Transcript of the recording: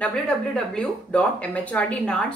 www.mhrdnards.